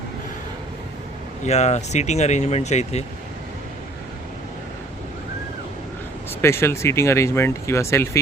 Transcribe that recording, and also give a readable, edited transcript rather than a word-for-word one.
या सीटिंग अरेंजमेंटच्या इथे special seating arrangement किंवा सेल्फी.